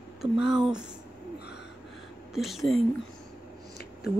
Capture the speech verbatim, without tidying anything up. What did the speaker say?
The mouth, this thing, the